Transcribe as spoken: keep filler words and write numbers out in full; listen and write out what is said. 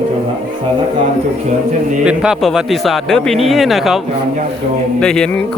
สถานการณ์ฉุกเฉินเช่นนี้ เป็นภาพประวัติศาสตร์เด้อปีนี้นะครับ การญาติโยม ได้เห็น